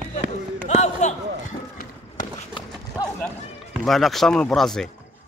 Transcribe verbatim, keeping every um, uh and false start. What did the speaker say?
والله لا أكثر من البرازيل.